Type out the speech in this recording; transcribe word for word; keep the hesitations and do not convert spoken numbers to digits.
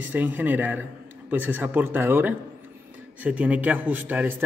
En generar pues esa portadora. Se tiene que ajustar esta.